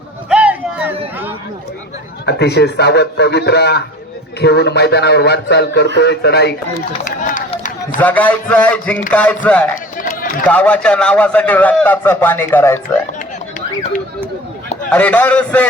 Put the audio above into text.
अतिशय सावध पवित्रा घेऊन मैदानावर वाटचाल करतोय. चढाई. जगायचं आहे, जिंकायचं आहे, गावाच्या नावासाठी रक्ताचं पाणी करायचं आहे. अरे डर से.